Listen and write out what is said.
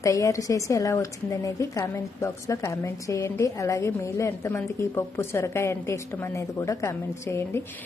తయారు చేసి ఎలా వచ్చిందనేది కామెంట్ బాక్స్లో కామెంట్ చేయండి. అలాగే మీలో ఎంతమందికి ఈ పప్పు సొరకాయ అంటే ఇష్టం అనేది కూడా కామెంట్ చేయండి.